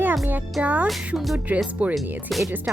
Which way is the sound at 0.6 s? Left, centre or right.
Right.